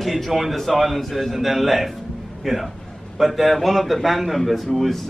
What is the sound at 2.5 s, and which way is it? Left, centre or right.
Speech, centre.